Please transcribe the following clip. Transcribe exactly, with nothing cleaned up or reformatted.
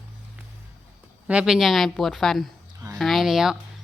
แล้วเป็นยังไงปวดฟัน หายแล้ว